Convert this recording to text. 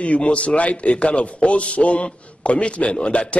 You must write a kind of wholesome commitment, undertaking.